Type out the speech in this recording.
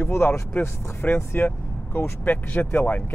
Eu vou dar os preços de referência com o spec GT Line, que